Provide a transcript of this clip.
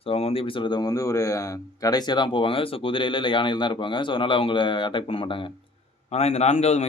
So அவங்க வந்து எப்படி சொல்கிறது, அவங்க வந்து ஒரு கடைசியாக தான் போவாங்க. ஸோ குதிரையில் இல்லை யானையில் தான் இருப்பாங்க. ஸோ அதனால் அவங்கள அட்டாக் பண்ண மாட்டாங்க. ஆனால் இந்த நான்காவது.